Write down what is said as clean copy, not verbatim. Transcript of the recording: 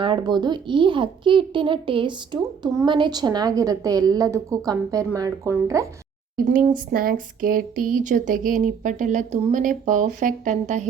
ಮಾಡ್ಬೋದು. ಈ ಅಕ್ಕಿ ಹಿಟ್ಟಿನ ಟೇಸ್ಟು ತುಂಬಾ ಚೆನ್ನಾಗಿರುತ್ತೆ ಎಲ್ಲದಕ್ಕೂ ಕಂಪೇರ್ ಮಾಡಿಕೊಂಡ್ರೆ. ಈವ್ನಿಂಗ್ ಸ್ನ್ಯಾಕ್ಸ್ಗೆ ಟೀ ಜೊತೆಗೆ ನಿಪ್ಪಟ್ಟೆಲ್ಲ ತುಂಬಾ ಪರ್ಫೆಕ್ಟ್ ಅಂತ.